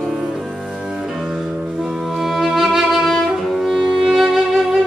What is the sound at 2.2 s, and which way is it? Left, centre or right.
Music, centre.